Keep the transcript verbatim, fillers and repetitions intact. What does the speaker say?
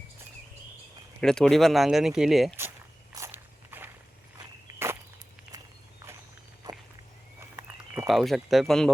इकडे थोडीफार नांगरणी केली आहे, पाहू शकताय पण.